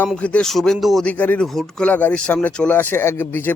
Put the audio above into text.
সোনামুখীতে শুভেন্দু অধিকারীর হুডখোলা গাড়ির সামনে চলে আসে এক বিজেপি।